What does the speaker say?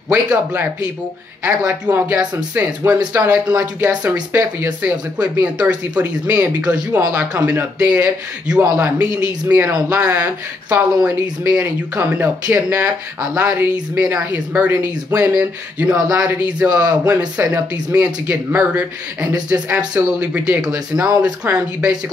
Wake up, black people. Act like you all got some sense. Women, start acting like you got some respect for yourselves and quit being thirsty for these men, because you all are coming up dead. You all are meeting these men online, following these men, and you coming up kidnapped. A lot of these men out here is murdering these women. You know, a lot of these women setting up these men to get murdered, and it's just absolutely ridiculous. And all this crime you basically